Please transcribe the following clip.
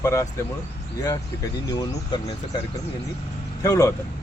असल्यामुळं या ठिकाणी निवडणूक करण्याचा कार्यक्रम यांनी ठेवला होता.